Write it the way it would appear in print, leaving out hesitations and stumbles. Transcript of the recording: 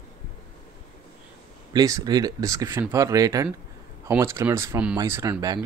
Please read description for rate and how much kilometers from Mysore and Bangalore.